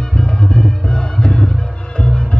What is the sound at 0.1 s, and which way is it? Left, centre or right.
Music, left.